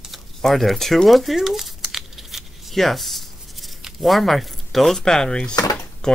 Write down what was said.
Are there two of you? Yes. Why are those batteries going?